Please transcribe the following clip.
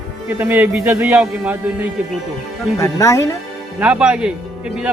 કે તમે બીજા જઈ આવો કે મારે તો નહીં કે પોતો. ઘરના હી ને? ના પાડે કે બીજા.